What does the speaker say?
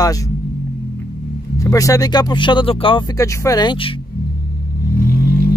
Você percebe que a puxada do carro fica diferente.